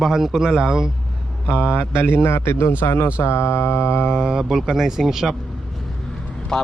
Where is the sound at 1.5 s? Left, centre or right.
Left.